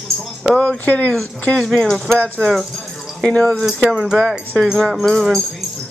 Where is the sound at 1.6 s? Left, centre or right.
Centre.